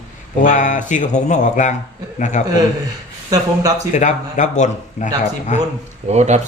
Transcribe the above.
เพราะว่า4กับ6เนาะออกล่างนะครับผม แต่ผมดับ10 จะดับบนนะครับ ดับ10บน โอ้ดับ